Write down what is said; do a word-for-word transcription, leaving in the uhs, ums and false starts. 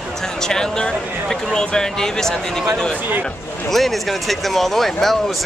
Tyson Chandler, pick and roll Baron Davis, I think they can do it. Lynn is going to take them all the way. Melo is.